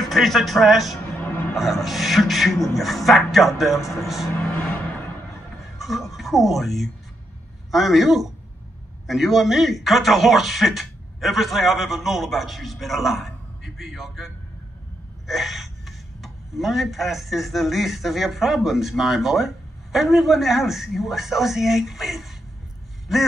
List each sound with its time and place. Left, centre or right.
0.0 s speech: centre
1.2 s a sound: left
1.5 s speech: centre
5.8 s speech: centre